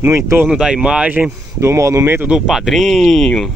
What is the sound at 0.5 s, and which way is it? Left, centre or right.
Speech, centre.